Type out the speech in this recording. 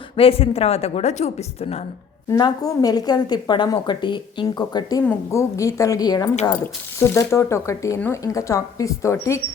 వేసిన తర్వాత కూడా చూపిస్తున్నాను. నాకు మెలికలు తిప్పడం ఒకటి, ఇంకొకటి ముగ్గు గీతలు గీయడం రాదు. సుద్దతోటి ఒకటిను ఇంకా చాక్ పీస్ తోటి.